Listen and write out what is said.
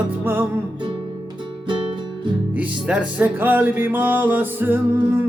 Atmam. İsterse kalbim ağlasın.